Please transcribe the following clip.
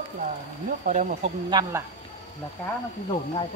Là nước vào đây mà không ngăn lại là cá nó cứ dồn ngay.